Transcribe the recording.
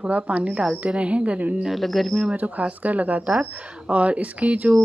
थोड़ा पानी डालते रहें, गर्मियों में तो खासकर लगातार। और इसकी जो